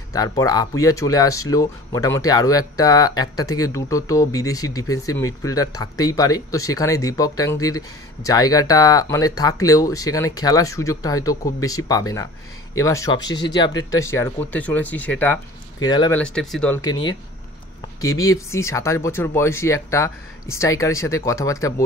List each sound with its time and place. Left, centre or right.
0.1 s speech: centre
15.8 s speech: centre
16.2 s speech: centre
16.8 s speech: centre
18.2 s speech: centre